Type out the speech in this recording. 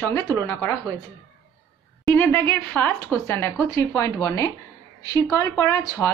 সঙ্গে তুলনা করা হয়েছে। তিনের দাগের ফার্স্ট কোশ্চেন দেখো 3.1-এ, শিকল পরা ছল।